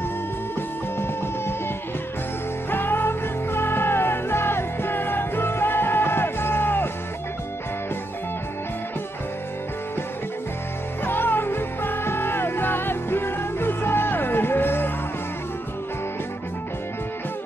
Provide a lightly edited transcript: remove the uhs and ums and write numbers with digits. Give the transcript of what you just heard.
How live my life can I lose it? How live my life can I lose it?